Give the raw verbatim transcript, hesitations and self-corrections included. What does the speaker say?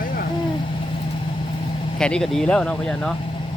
แค่นี้ก็ดีแล้วเนาะพยานเนาะ